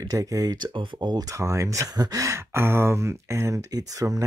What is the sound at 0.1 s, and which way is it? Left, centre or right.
Speech, right.